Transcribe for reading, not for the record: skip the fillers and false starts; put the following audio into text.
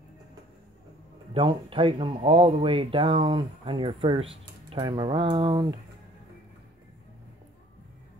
Don't tighten them all the way down on your first time around.